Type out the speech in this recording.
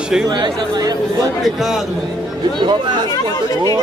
Cheio, complicado, mano. Hip hop mais importante.